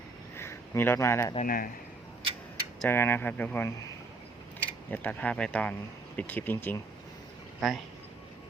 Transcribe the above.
มีรถมาแล้วด้านหน้า เจอกันนะครับทุกคน เดี๋ยวตัดภาพไปตอนปิดคลิปจริง ๆ ไป